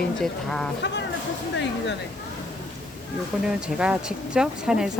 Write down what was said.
이제 다 요거는 제가 직접 산에서.